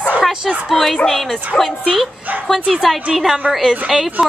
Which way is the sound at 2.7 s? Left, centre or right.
Centre.